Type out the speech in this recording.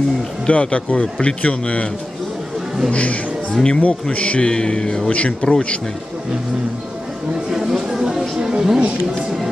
Да, такое плетеное, не мокнущий, очень прочный. Ну,